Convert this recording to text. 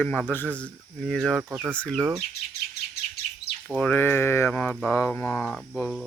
মাদ্রাসা নিয়ে যাওয়ার কথা ছিল, পরে আমার বাবা মা বলল।